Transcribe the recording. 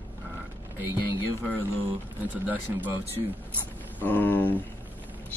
Hey, gang, give her a little introduction about you.